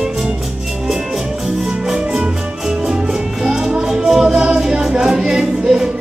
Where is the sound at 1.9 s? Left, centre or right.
Centre.